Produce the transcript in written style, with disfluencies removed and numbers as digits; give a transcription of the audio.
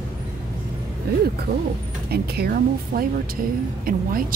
Ooh, cool. And caramel flavor too. And white